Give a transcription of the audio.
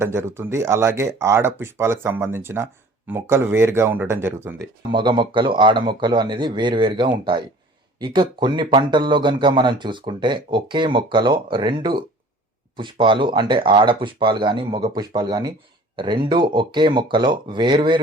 జరుగుతుంది. అలాగే ఆడ పుష్పాలకు సంబంధించిన మొక్కలు వేరుగా ఉండటం జరుగుతుంది. మగ మొక్కలు, ఆడ మొక్కలు అనేది వేరువేరుగా ఉంటాయి. ఇక కొన్ని పంటల్లో కనుక మనం చూసుకుంటే ఒకే మొక్కలో రెండు పుష్పాలు, అంటే ఆడ పుష్పాలు కానీ మగ పుష్పాలు కానీ రెండు ఒకే మొక్కలో వేర్వేరు.